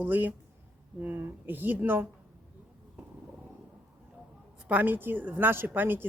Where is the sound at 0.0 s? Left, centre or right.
Right.